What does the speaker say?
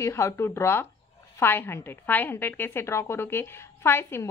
You have to draw 500. 500 कैसे draw करोगे? 5 symbol.